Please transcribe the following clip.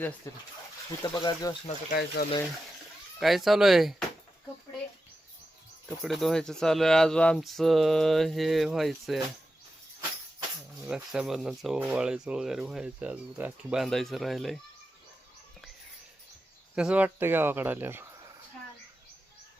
असतील. इथं बघा जोशनाचं काय चालू आहे, काय चालू आहे? कपडे. कपडे धुवायचं चालू आहे. आज आमचं हे व्हायचंय, रक्षाबंधनाचं ओवाळायचं वगैरे व्हायचं. अजून राखी बांधायचं राहिलंय. कसं वाटतं गावाकडे आल्यावर? छान.